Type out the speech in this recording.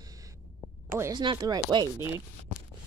Oh wait, it's not the right way, dude.